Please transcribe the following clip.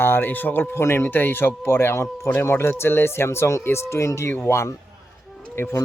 আর এই সকল ফোন এমনিতে এইসব পরে আমার ফোনের মডেল হচ্ছে স্যামসাং S21। এই ফোন।